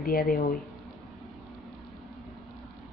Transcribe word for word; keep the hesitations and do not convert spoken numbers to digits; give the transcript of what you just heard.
Día de hoy.